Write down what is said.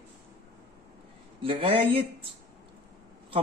لغاية.